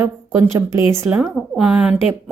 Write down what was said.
కొంచెం ప్లేస్లో అంటే.